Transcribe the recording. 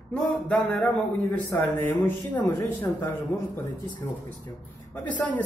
Но данная рама универсальная, и мужчинам, и женщинам также может подойти с легкостью. В описании